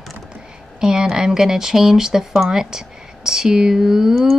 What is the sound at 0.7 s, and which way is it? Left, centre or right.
A woman's voice, centre.